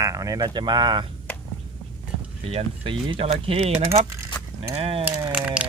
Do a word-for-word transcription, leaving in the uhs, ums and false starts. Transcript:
วันนี้เราจะมา เปลี่ยนสีจระเข้นะครับนี่